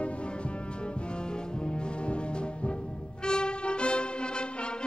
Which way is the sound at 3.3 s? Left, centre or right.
Left.